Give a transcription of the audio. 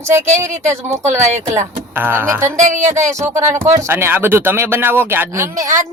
છે, કેવી રીતે જ મોકલવા એકલા? અમે ધંધે વિયા જાય, છોકરાને કોણ? અને આ બધું તમે બનાવો કે આદમી? અમે.